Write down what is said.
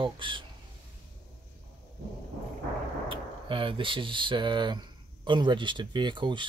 This is unregistered vehicles.